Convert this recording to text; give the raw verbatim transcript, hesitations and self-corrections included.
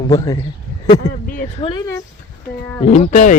બે છોડીને. એમ તો.